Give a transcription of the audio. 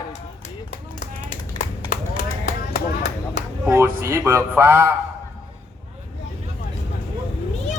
ปู่ศรีเบิกฟ้า